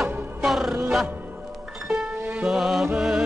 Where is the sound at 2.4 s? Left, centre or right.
Centre.